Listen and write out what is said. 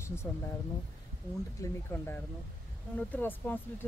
ഉണ്ടായിരുന്നു, wound clinic ഉണ്ടായിരുന്നു. അങ്ങനെ ഒത്തിരി റെസ്പോൺസിബിലിറ്റി.